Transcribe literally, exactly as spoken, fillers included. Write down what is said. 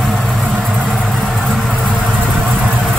(no speech)